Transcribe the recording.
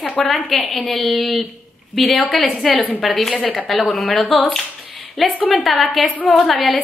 ¿Se acuerdan que en el video que les hice de los imperdibles del catálogo número 2, les comentaba que estos nuevos labiales